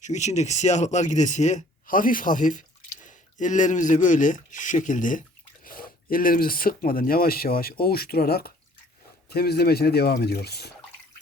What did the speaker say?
Şu içindeki siyahlıklar gidesiye hafif hafif ellerimizle böyle şu şekilde ellerimizi sıkmadan yavaş yavaş ovuşturarak temizleme işine devam ediyoruz.